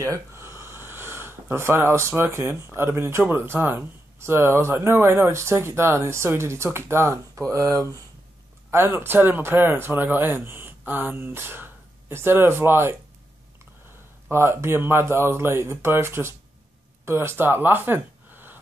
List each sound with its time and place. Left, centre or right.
0.0 s speech: right
8.7 s speech: right
14.3 s speech: right